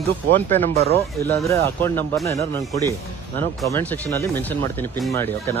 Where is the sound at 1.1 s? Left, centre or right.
Centre.